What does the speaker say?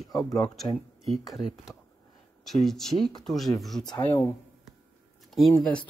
O blockchain i krypto. Czyli ci, którzy wrzucają, inwestują.